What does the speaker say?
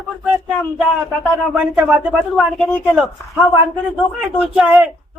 प्रयत्न टाटा अंबानीच्या माध्यमातून वानखेडे केलं. हा वानखेडे जो काही दोषी आहे.